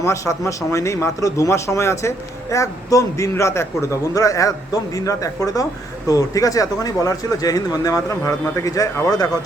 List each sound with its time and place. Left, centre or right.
0.0 s a man's voice: left